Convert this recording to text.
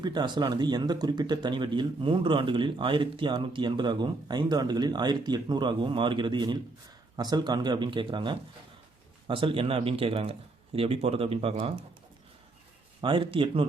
குறிப்பிட்ட அசலானது எந்த குறிப்பிட்ட தனி வட்டியில் 3 ஆண்டுகளில் 1680ஆகவும் 5 ஆண்டுகளில் 1800ஆகவும் மாறுகிறது எனில் அசல் காண்க அப்படின்னு கேட்குறாங்க. அசல் என்ன அப்படின்னு கேட்குறாங்க. இது எப்படி போடுறது அப்படின்னு பார்க்கலாம். 1800.